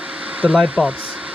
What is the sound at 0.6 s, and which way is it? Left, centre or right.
Speech, centre.